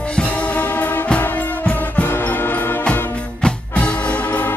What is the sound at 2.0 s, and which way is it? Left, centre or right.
Music, left.